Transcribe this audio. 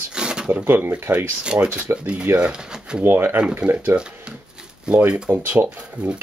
That I've got in the case. I just let the wire and the connector lie on top and